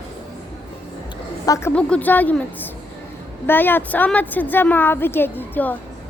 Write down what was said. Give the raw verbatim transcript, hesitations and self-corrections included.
Bak bu güzelmiş. Beyaz ama size mavi geliyor.